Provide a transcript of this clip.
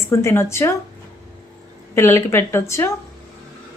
తినొచ్చు, పిల్లలకి పెట్టొచ్చు.